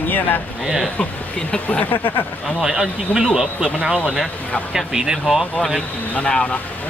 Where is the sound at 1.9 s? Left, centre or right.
Left.